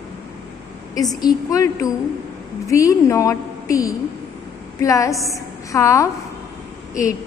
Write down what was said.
Is equal to V naught t plus half at.